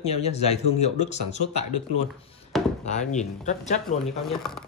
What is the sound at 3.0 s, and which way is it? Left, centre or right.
Speech, centre.